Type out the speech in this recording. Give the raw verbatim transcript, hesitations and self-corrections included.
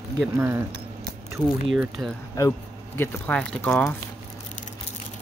Get my tool here to op- get the plastic off.